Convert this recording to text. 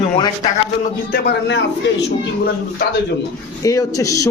অনেক টাকার জন্য কিনতে পারেন না, আজকে এই শৌখিনগুলো শুধু তাদের জন্য। এই হচ্ছে।